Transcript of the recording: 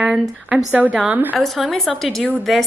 And I'm so dumb. I was telling myself to do this.